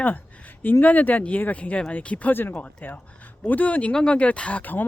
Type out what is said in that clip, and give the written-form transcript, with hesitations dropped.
인간에 대한 이해가 굉장히 많이 깊어지는 것 같아요. 모든 인간관계를 다 경험.